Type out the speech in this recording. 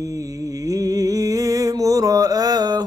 رآه.